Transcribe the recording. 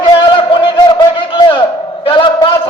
घ्यायला कोणी जर बघितलं त्याला 5.